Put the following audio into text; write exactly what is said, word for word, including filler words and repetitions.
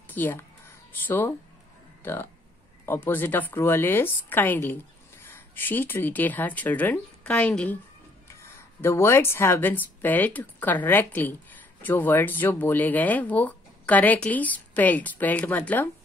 किया। So the opposite of cruel is kindly. She treated her children kindly. The words have been spelled correctly. जो words जो बोले गए वो correctly spelled, spelled मतलब।